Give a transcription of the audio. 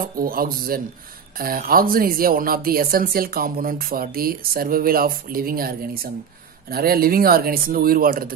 Oxygen. Oxygen is one of the essential component for the survival of living organism. நிறைய living organism உயிர் வாழ்றதுக்கு.